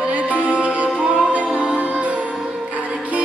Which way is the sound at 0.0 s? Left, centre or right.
Right.